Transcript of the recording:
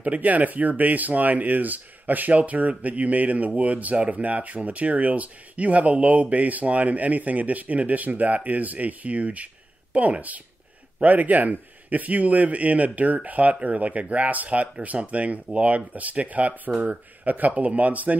But again, if your baseline is a shelter that you made in the woods out of natural materials, you have a low baseline, and anything in addition to that is a huge bonus, right? Again, if you live in a dirt hut or like a grass hut or something, a stick hut for a couple of months, then